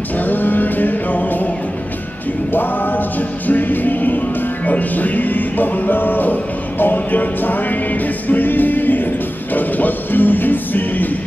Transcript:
Turn it on, you watch a dream of love on your tiny screen. And what do you see?